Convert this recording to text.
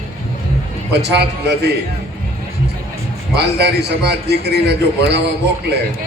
પછાત નથી. માલધારી સમાજ દીકરીને જો ભણાવવા મોકલે.